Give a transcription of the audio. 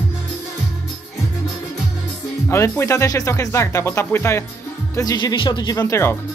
Ale płyta też jest trochę zdarta, bo ta płyta to jest 99 rok.